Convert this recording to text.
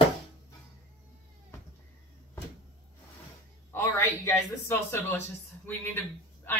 All right, you guys, this smells so delicious. I